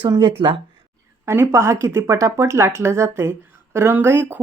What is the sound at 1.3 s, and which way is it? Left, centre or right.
A woman's voice, right.